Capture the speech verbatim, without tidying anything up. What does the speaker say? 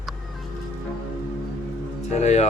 Tereyağı.